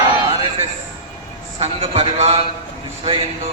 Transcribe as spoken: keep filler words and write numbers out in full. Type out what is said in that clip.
RSS Sangh Parivar, Vishwa Hindu.